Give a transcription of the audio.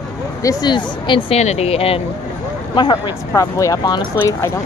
This is insanity, and my heart rate's probably up, honestly. I don't